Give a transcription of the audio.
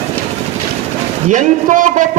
ఎంతో గొప్ప.